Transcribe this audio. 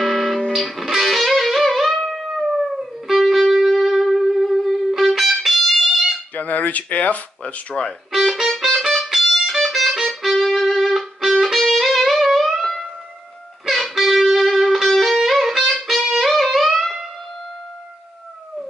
Can I reach F? Let's try.